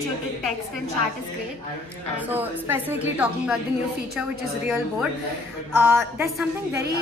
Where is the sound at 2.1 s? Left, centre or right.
Centre.